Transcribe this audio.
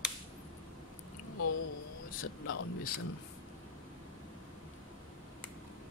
អូ shut down វាសិន។